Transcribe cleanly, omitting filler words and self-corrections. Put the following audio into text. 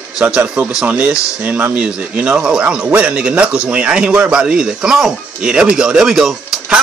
So I try to focus on this and my music, you know? Oh, I don't know where that nigga Knuckles went. I ain't worried about it either. Come on. Yeah, there we go. There we go. How